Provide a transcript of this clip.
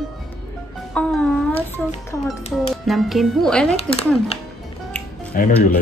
Aw, so thoughtful. Namkeen. Oh, I like this one. I know you like.